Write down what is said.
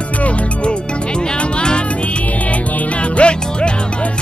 Oh. Right.